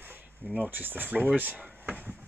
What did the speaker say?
You notice the floors.